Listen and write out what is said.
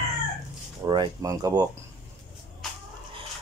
Alright mga kabok.